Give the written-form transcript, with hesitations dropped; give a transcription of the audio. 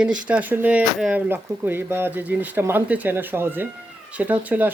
জিনিসটা আসলে লক্ষ্য করি বা যে জিনিসটা মানতে চায় না সহজে, সেটা হচ্ছে।